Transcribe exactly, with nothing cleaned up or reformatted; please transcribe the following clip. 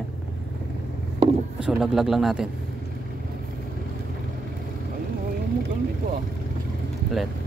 So laglag lang natin. Ano mo yung motor nito ah? Ulit.